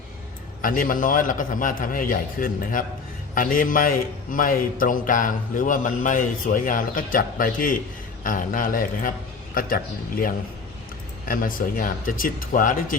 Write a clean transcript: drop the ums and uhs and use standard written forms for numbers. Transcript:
อันนี้มันน้อยเราก็สามารถทำให้ใหญ่ขึ้นนะครับ อันนี้ไม่ตรงกลางหรือว่ามันไม่สวยงามแล้วก็จัดไปที่หน้าแรกนะครับ ก็จัดเรียง ให้มันสวยงาม จะชิดขวาหรือจะ